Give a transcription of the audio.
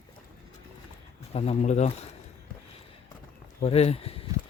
അപ്പം നമ്മളിതാ ഒരു